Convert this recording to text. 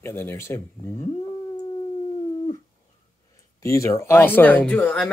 And then there's him. These are awesome.